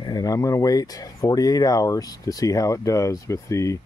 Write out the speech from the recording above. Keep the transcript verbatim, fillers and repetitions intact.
And I'm gonna wait forty-eight hours to see how it does with the